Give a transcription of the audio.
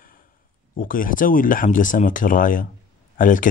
وكيحتوي اللحم ديال سمك الراية على.